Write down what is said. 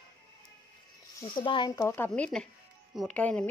Số 3 em có cặp mít này, một cây này.